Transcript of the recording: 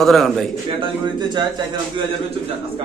কত রাখেন ভাই? এটা নিতে চাই, চাইছিলাম 2000, বেচুন যান আজকে।